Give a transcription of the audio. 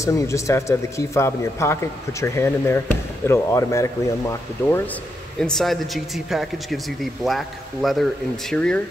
You just have to have the key fob in your pocket, put your hand in there, it'll automatically unlock the doors. Inside, the GT package gives you the black leather interior.